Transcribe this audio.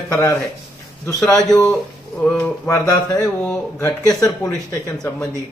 फरार है। दूसरा जो वारदात है वो घटकेसर पुलिस स्टेशन संबंधी।